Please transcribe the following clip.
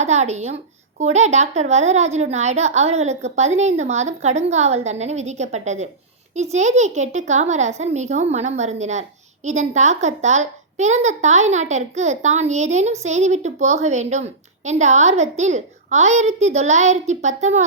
வாதாடியும் கூட டாக்டர் வரதராஜுலு நாயுடு அவர்களுக்கு 15 மாதம் கடுங்காவல் தண்டனை விதிக்கப்பட்டது. இச்செய்தியை கேட்டு காமராசர் மிகவும் மனம் வருந்தினார். இதன் தாக்கத்தால் பிறந்த தாய் நாட்டிற்கு தான் ஏதேனும் செய்துவிட்டு போக வேண்டும் என்ற ஆர்வத்தில் 1919.